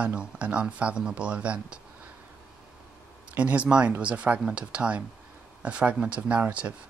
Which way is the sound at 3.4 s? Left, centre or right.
Centre.